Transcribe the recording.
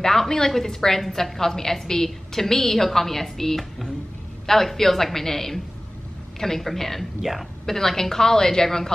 About me, like with his friends and stuff, he calls me SB. To me, he'll call me SB. That like feels like my name coming from him. Yeah. But then like in college, everyone called